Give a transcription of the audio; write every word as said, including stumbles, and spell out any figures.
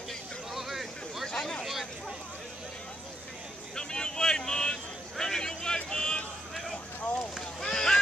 Coming your way, Mon. Coming your way, Mon. Oh.